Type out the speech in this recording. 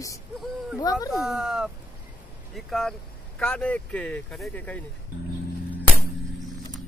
Buah mantap. Ikan kaneke, kaneke kah ini?